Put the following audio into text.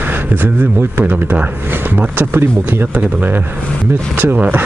全然もう一杯飲みたい。抹茶プリンも気になったけどね、めっちゃうまい。